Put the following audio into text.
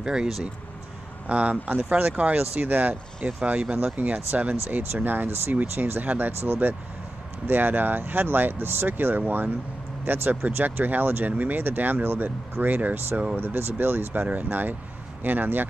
Very easy. On the front of the car, you'll see that if you've been looking at 7s, 8s, or 9s, you'll see we changed the headlights a little bit. That headlight, the circular one, that's a projector halogen. We made the diameter a little bit greater so the visibility is better at night. And on the